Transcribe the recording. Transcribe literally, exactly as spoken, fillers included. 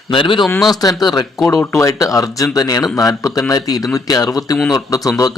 നിലവിൽ ഒന്നാം സ്ഥാനത്ത് റെക്കോർഡ് വോട്ടുമായിട്ട് അർജുൻ തന്നെയാണ്. നാൽപ്പത്തി എണ്ണായിരത്തി ഇരുന്നൂറ്റി അറുപത്തി മൂന്ന് വോട്ട് സ്വന്തമാക്കാൻ.